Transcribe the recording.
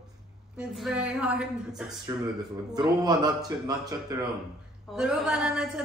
It's very hard. It's extremely difficult. Dhruva Natchathiram. Dhruva.